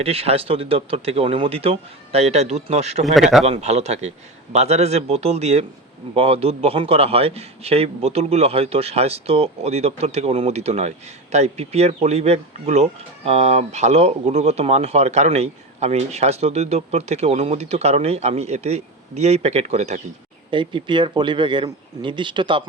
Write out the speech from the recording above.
এটি স্বাস্থ্য অধিদপ্তর থেকে অনুমোদিত, তাই এটা দুধ নষ্ট হয় না এবং ভালো থাকে। বাজারে যে বোতল দিয়ে দুধ বহন করা হয় সেই বোতলগুলো হয়তো স্বাস্থ্য অধিদপ্তর থেকে অনুমোদিত নয়। তাই পিপিআর পলিব্যাগগুলো ভালো গুণগত মান হওয়ার কারণেই আমি স্বাস্থ্য অধিদপ্তর থেকে অনুমোদিত কারণেই আমি এতে দিয়েই প্যাকেট করে থাকি। এই পিপিআর পলিব্যাগের নির্দিষ্ট তাপমাত্রা।